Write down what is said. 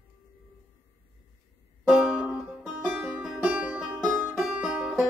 (no speech)